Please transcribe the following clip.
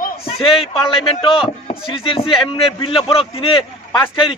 Sei parliament o Citizenship Amendment Bill no borok tini pass khai.